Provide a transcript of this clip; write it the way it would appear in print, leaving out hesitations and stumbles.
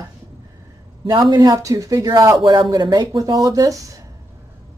Now I'm going to have to figure out what I'm going to make with all of this.